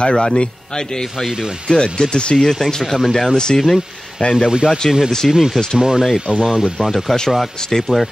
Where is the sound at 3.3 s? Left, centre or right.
Left.